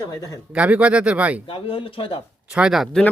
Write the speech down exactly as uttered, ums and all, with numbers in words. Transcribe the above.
ভাই দেখেন। গাভী কয় দাঁতের ভাই? গাভী হইলো ছয় দাঁত। ছয় দাঁত। দুই।